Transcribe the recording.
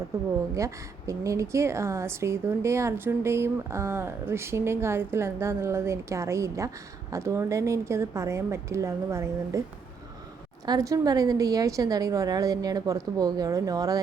പുറത്ത് പോവുക. പിന്നെ എനിക്ക് ശ്രീതുവിന്റെയും അർജുന്റെയും ഋഷീന്റെയും കാര്യത്തിൽ എന്താണെന്നുള്ളത് എനിക്കറിയില്ല. അതുകൊണ്ട് തന്നെ എനിക്കത് പറയാൻ പറ്റില്ല എന്ന് പറയുന്നുണ്ട്. അർജുൻ പറയുന്നുണ്ട് ഈ ആഴ്ച എന്താണെങ്കിലും ഒരാൾ തന്നെയാണ് പുറത്ത് പോവുകയുള്ളൂ, നോറ.